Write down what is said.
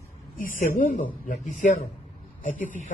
Y segundo, y aquí cierro, hay que fijar.